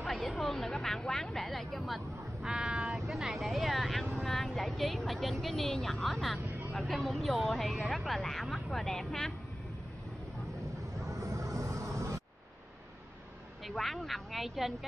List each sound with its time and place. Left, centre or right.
0.0 s a sound: centre
2.4 s vehicle: centre
6.7 s speech: centre
11.1 s vehicle: right
13.7 s speech: centre